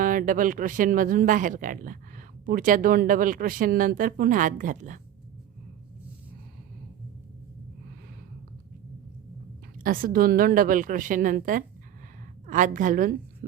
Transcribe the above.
Double क्रोशेमधून बाहेर काढला. पुढच्या दोन डबल क्रोशेनंतर पुन्हा आत घातला. असं दोन दोन डबल क्रोशेनंतर आत घालून.